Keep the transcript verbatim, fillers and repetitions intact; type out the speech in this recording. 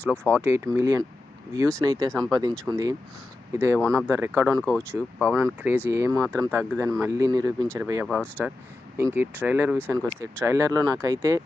లో forty eight million వ్యూస్ని అయితే సంపాదించుకుంది. ఇదే one of the record అనుకోవచ్చు. పవన్ క్రేజ్ ఏమాత్రం తగ్గదని మళ్ళీ నిరూపించారు భయ్య పవర్ స్టార్. ఇంక ఈ ట్రైలర్ విషయానికి వస్తే, ట్రైలర్లో నాకైతే.